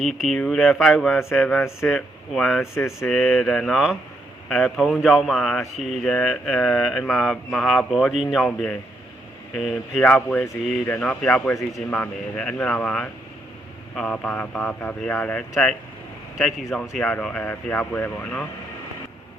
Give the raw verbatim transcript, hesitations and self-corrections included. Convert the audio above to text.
D Q တဲ့ငါး တစ် ခုနစ် ခုနစ် ခြောက် တစ် ခြောက် ခြောက်တဲ့နော်အဲဘုန်းကျောင်းမှာရှိတဲ့အဲအဲ့မှာမဟာဗောဓိညောင်ပင်အဲဘုရားပွဲဈေးတဲ့နော်ဘုရားပွဲဈေးကျင်းပါမယ်တဲ့အဲ့ဒီမှာအာဘာဘာဘာဘုရားလဲကြိုက်ကြိုက်ထီဆောင်ဆရာတော်အဲဘုရားပွဲပေါ့နော်။